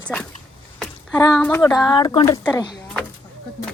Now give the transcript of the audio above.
ಆರಾಮಾಗಿ ಓಡಾಡ್ಕೊಂಡಿರ್ತಾರೆ.